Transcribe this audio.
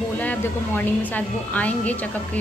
बोला है, अब देखो मॉर्निंग में शायद वो आएंगे चेकअप के।